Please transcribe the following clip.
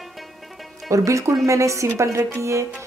और बिल्कुल मैंने सिंपल रखी है।